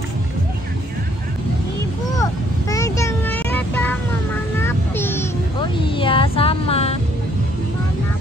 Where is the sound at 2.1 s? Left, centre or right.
Centre.